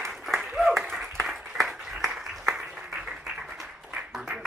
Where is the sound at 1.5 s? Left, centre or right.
Centre.